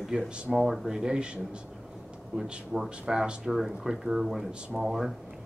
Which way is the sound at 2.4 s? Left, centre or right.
Centre.